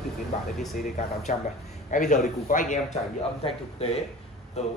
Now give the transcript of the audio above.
Từ phiên bản STC DK800 này. Ngay bây giờ thì cùng các anh em trải nghiệm âm thanh thực tế từ.